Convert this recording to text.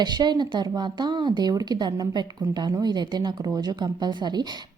Fresh అయిన తర్వాత దేవుడికి దండం పెట్టుకుంటాను. ఇదైతే నాకు రోజు కంపల్సరీ.